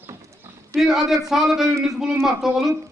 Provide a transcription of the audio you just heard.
Bir adet sağlık evimiz bulunmakta olup.